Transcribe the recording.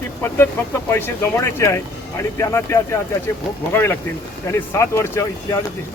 ही पद्धत फक्त पैसे जमवण्याची आहे आणि त्यांना त्याचे भोगावे लागतील. त्यांनी 7 वर्ष इथल्या.